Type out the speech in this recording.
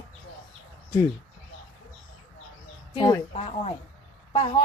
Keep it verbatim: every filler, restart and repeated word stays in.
จื้อ จื้อ ป้าอ้อย ป้า